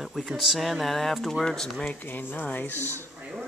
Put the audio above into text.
We can sand that afterwards and make a nice.